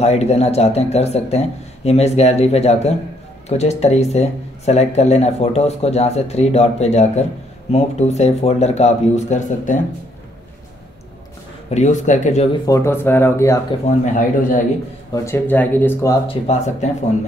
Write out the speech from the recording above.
Hide करना चाहते हैं कर सकते हैं। इमेज गैलरी पे जाकर कुछ इस तरीके से सेलेक्ट कर लेना है फ़ोटोज़ को, जहाँ से 3 डॉट पे जाकर move to save folder का आप यूज़ कर सकते हैं। और यूज़ करके जो भी फ़ोटोज़ वगैरह होगी आपके फ़ोन में हाइड हो जाएगी और छिप जाएगी, जिसको आप छिपा सकते हैं फ़ोन में।